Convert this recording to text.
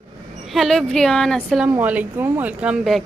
Hello everyone, আসসালামু আলাইকুম, welcome back.